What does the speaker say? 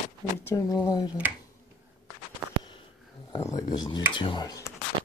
Let me turn the light on. I like this new too much.